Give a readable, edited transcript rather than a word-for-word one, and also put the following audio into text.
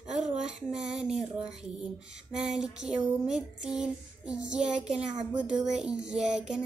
അർറഹ്മാനിർ റഹീം. Maliki യൗമിദ്ദീൻ. ഇയ്യാക നഅബുദു വ ഇയ്യാക.